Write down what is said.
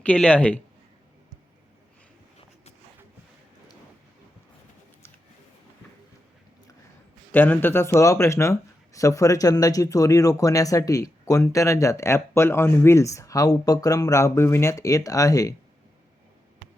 केले आहे. त्यानंतरचा 16वा प्रश्न, सफरचंदाची चोरी रोखण्यासाठी कोणत्या राज्यात Apple on wheels हा उपक्रम राबविण्यात येत आहे?